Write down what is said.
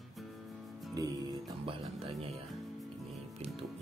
Ditambah lantainya ya. Ini pintunya.